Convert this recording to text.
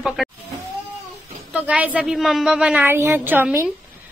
तो गाइस अभी मम्मा बना रही है चाउमीन।